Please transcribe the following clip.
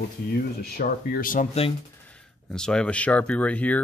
To use a Sharpie or something. And so I have a Sharpie right here.